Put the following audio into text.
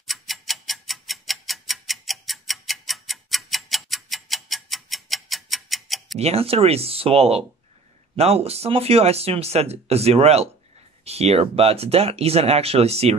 The answer is Swallow. Now, some of you I assume said Zirel here, but that isn't actually C.